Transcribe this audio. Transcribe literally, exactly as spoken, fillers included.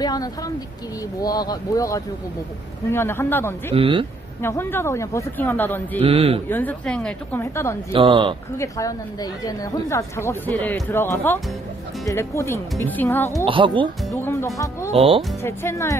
노래하는 사람들끼리 모아가, 모여가지고 뭐 공연을 한다든지 음? 그냥 혼자서 그냥 버스킹 한다든지 음. 뭐 연습생을 조금 했다든지 어. 그게 다였는데 이제는 혼자 작업실을 들어가서 이제 레코딩, 믹싱하고 하고? 녹음도 하고 어? 제 채널.